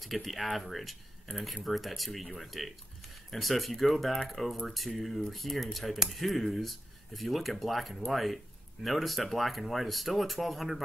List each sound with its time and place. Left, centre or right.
0.0 s speech: centre